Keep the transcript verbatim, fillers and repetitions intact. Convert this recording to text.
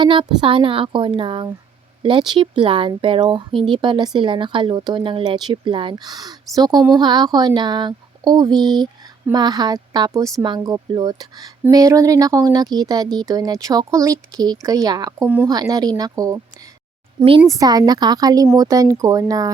Hanap sana ako ng leche flan pero hindi pala sila nakaluto ng leche flan. So kumuha ako ng O V, maha, tapos mango float. Meron rin akong nakita dito na chocolate cake kaya kumuha na rin ako. Minsan nakakalimutan ko na.